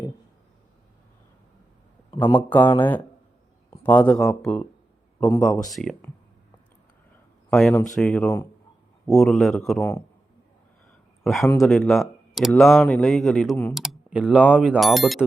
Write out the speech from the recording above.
நமக்கான பாதுகாப்பு ரொம்ப அவசியம். பயணம் செய்கிறோம், ஊரில் இருக்கிறோம், அல்ஹம்துலில்லாஹ், எல்லா நிலைகளிலும் எல்லாவித ஆபத்து.